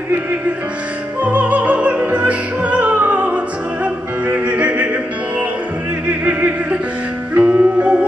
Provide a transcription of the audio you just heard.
Oh, lasciatemi morir.